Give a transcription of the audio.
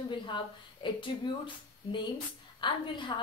Will have attributes, names, and will have